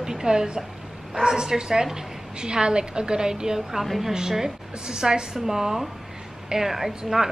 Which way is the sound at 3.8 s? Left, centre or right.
Centre.